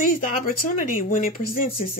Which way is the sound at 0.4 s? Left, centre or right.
Left.